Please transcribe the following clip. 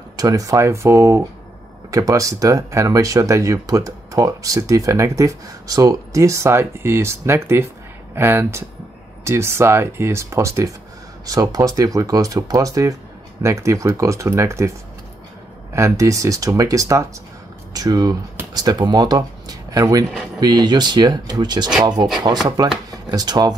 25 volt capacitor, and make sure that you put positive and negative. So this side is negative and this side is positive. So positive will goes to positive, negative will goes to negative. And this is to make it start to stepper motor. And when we use here, which is 12 volt power supply, is 12